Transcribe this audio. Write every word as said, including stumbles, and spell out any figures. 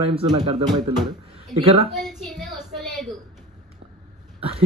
Rhymes నాకు అర్థమవుతలేరు. ఇక్కడ రా. డింపుల్ చిన్న వస్తలేదు.